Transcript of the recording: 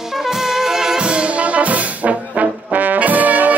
(no speech)